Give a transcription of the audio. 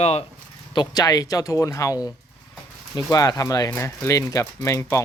ก็ตกใจเจ้าโทนเห่า นึกว่าทำอะไรนะ เล่นกับแมงป่อง